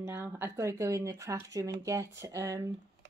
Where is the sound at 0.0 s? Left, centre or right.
Centre.